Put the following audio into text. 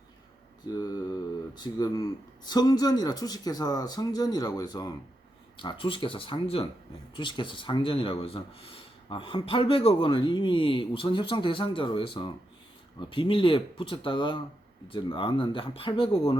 지금 성전이라 주식회사 성전이라고 해서 주식회사 상전, 예, 주식회사 상전이라고 해서 한 800억 원을 이미 우선 협상 대상자로 해서 비밀리에 붙였다가 이제 나왔는데 한 800억 원을.